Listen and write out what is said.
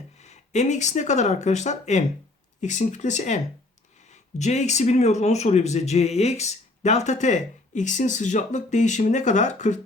Mx ne kadar arkadaşlar? M. X'in kütlesi M. Cx'i bilmiyoruz, onu soruyor bize. Cx. Delta T. X'in sıcaklık değişimi ne kadar? 40.